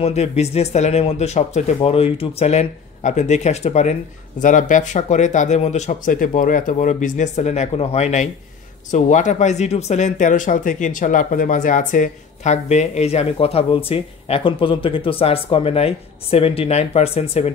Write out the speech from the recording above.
মধ্যে বিজনেস চ্যানেলের মধ্যে সবচাইতে বড় ইউটিউব চ্যানেল, আপনি দেখে আসতে পারেন। যারা ব্যবসা করে তাদের মধ্যে সবচাইতে বড়, এত বড় বিজনেস চ্যানেল এখনও হয় নাই। সো ওয়াটারপ্রাইজ ইউটিউব চ্যানেল 13 সাল থেকে ইনশাল্লাহ আপনাদের মাঝে আছে, থাকবে। এই যে আমি কথা বলছি, এখন পর্যন্ত কিন্তু চার্জ কমে নাই, 79%,